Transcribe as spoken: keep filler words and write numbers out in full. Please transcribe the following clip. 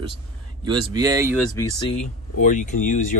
U S B A, U S B C, or you can use your